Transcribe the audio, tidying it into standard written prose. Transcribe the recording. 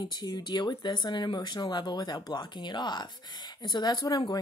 To deal with this on an emotional level without blocking it off. And so that's what I'm going